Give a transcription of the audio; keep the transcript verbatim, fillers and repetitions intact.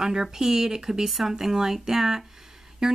underpaid. It could be something like that. You're